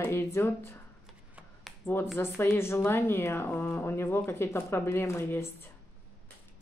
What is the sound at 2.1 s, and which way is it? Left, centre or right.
A woman's voice, left.